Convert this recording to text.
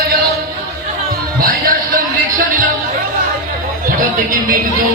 গেলাম, বাইরে আসলাম, রিক্সা নিলাম। হঠাৎ দেখি মেয়েটি।